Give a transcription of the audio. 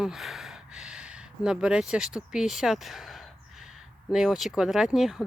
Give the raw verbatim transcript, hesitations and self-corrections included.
Набереться штук п'ятдесят. В неї очі квадратні.